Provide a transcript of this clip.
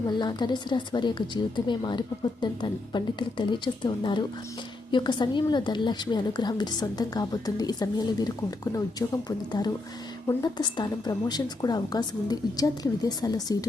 వల్ల ధనుసు రాశి వారి యొక్క జీవితమే మారిపోతుందని పండితులు తెలియజేస్తూ ఉన్నారు. ఈ యొక్క సమయంలో ధనలక్ష్మి అనుగ్రహం వీరి సొంతం కాబోతుంది. ఈ సమయంలో వీరు కోరుకున్న ఉద్యోగం పొందుతారు. ఉన్నత స్థానం, ప్రమోషన్స్ కూడా అవకాశం ఉంది. విద్యార్థులు విదేశాల్లో సీటు.